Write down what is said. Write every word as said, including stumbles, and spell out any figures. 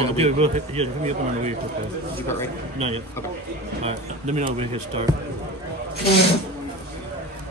Dude, we'll hit, yeah, hit me up on the week. Okay. Did you cut right? Not yet. Okay. All right. Let me know when we can start.